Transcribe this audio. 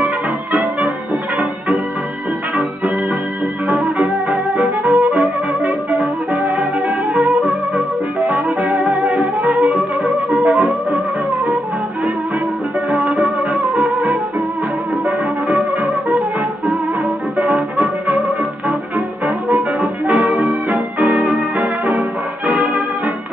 (no speech)